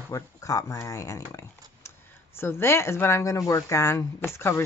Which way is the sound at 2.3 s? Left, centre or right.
Left.